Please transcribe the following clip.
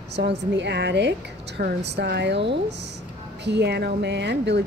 Songs in the Attic, Turnstiles, Piano Man, Billy.